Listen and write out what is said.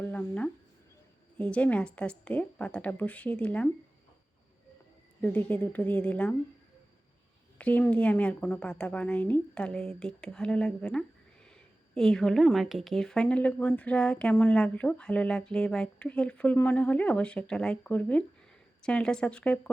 করলাম না। এই যে আমি আস্তে আস্তে পাতাটা বসিয়ে দিলাম, দুদিকে দুটো দিয়ে দিলাম। ক্রিম দিয়ে আমি আর কোনো পাতা বানাইনি, তাহলে দেখতে ভালো লাগবে না। এই হলো আমার কেকের ফাইনাল লুক বন্ধুরা। কেমন লাগলো? ভালো লাগলে বা একটু হেল্পফুল মনে হলে অবশ্যই একটা লাইক করবেন, চ্যানেলটা সাবস্ক্রাইব।